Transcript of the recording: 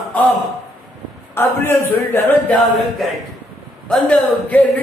ஆமா அப்படின்னு சொல்லிட்டாரோ ஜாதகம் கரெக்ட். வந்த கேள்வி.